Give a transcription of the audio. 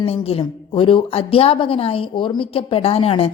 എന്നെങ്കിലും ഒരു അധ്യാപകനായി ഓർമ്മിക്കപ്പെടാനാണ്.